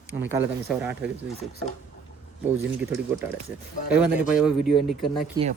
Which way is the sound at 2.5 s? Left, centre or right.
Centre.